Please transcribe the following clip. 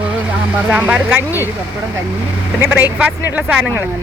സാമ്പാർ, കഞ്ഞി, പപ്പടം, കഞ്ഞി, പിന്നെ ബ്രേക്ക്ഫാസ്റ്റിനുള്ള സാധനങ്ങൾ.